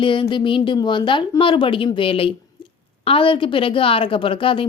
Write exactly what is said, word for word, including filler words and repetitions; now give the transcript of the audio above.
இருந்து மீண்டும் வந்தால் மறுபடியும் வேலை. அதற்கு பிறகு அறக்க பறக்க அதை.